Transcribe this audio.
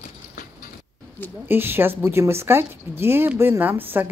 И сейчас будем искать, где бы нам согреться.